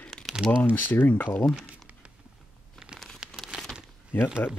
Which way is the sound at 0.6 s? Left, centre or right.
Left.